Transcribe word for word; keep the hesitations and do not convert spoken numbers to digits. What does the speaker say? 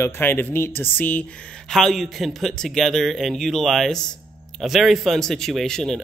Kind of neat to see how you can put together and utilize a very fun situation and